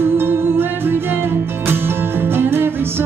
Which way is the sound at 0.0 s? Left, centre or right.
Right.